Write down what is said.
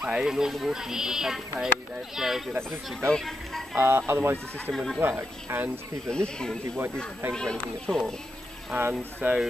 Pay, and all the water users had to pay their share of the electricity bill, otherwise the system wouldn't work. And people in this community weren't used to paying for anything at all. And so